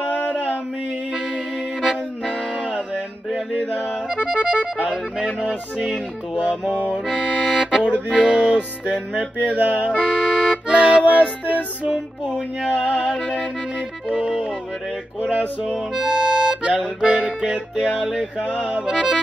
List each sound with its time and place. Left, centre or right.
1.1 s music: centre
4.1 s music: right
7.1 s accordion: centre
8.3 s music: right
9.4 s music: right
9.9 s accordion: centre
11.4 s music: right
11.9 s music: centre
12.7 s music: left
13.7 s accordion: centre
15.6 s harmonica: centre
17.0 s music: right
18.9 s accordion: centre